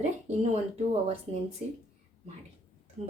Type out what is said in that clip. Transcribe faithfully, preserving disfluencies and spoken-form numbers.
ಇನ್ನೂ ಒಂದು two hours ನೆನೆಸಿ ಮಾಡಿ. ತುಂಬ.